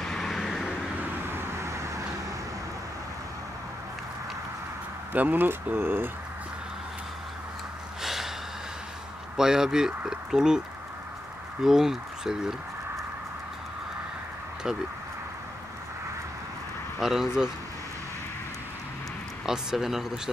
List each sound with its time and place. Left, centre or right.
0.0 s vehicle: centre
1.3 s vehicle: right
5.1 s speech: right
8.0 s gasp: centre
9.4 s speech: centre
11.6 s speech: centre
17.0 s speech: centre
19.4 s speech: centre